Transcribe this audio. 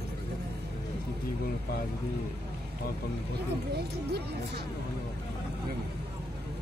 TP gu ꯅꯨꯄꯥꯁꯤꯗꯤ foul ꯇꯧꯅꯤꯡ ꯈꯣꯠꯇꯦ꯫